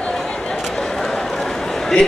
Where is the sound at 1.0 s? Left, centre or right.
Centre.